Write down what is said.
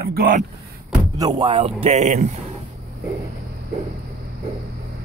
I've got the Wild Dane.